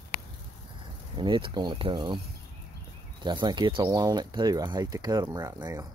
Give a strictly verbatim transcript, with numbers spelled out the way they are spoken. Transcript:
And it's gonna come. I think it's want it too. I hate to cut them right now.